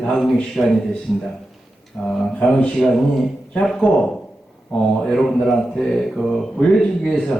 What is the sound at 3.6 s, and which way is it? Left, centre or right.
A man's voice, centre.